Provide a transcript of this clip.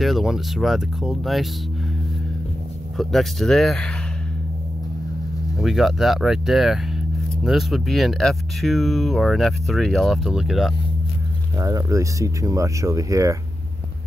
There, the one that survived the cold nice, put next to there. And we got that right there. And this would be an F2 or an F3. I'll have to look it up. I don't really see too much over here.